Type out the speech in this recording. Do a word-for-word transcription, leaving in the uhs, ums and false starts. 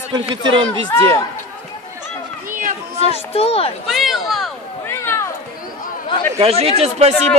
Дисквалифицирован везде. За что? Скажите спасибо.